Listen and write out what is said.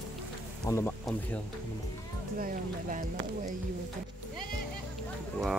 On the hill, on the mountain. Do they own that land though, where you were? Wow.